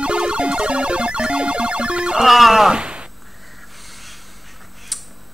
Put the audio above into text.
Ah!